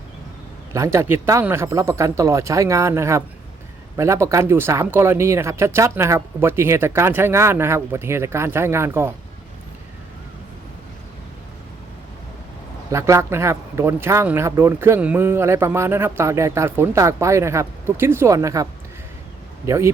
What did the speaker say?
หลังจากติดตั้งนะครับ รับประกันตลอดใช้งานนะครับ ไปรับประกันอยู่ 3 กรณีนะครับ ชัดๆนะครับ อุบัติเหตุจากการใช้งานนะครับ อุบัติเหตุจากการใช้งานก็ หลักๆนะครับ โดนช่างนะครับ โดนเครื่องมืออะไรประมาณนั้นครับ ตากแดดตากฝนตากไปนะครับ ทุกชิ้นส่วนนะครับ เดี๋ยว EP